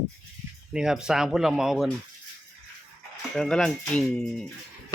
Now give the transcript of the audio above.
นี่ครับ ช่างผู้รับเหมาเพิ่น เพิ่นกำลังกลิ้ง